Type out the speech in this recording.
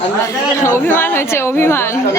অভিমান হয়েছে, অভিমান।